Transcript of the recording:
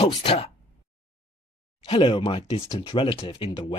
Poster. Hello, my distant relative in the